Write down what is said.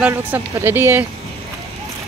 Luk sampai dia.